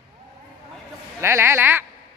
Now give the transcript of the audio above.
Lẹ lẹ lẹ.